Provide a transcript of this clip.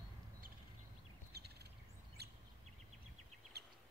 (no speech)